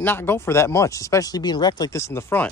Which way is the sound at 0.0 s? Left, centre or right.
Centre.